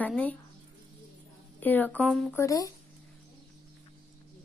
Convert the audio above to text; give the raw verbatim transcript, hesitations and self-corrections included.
এখানে এরকম করে।